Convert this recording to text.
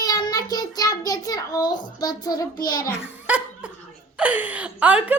Yanına ketçap getir, oh batırıp yerim. Arka.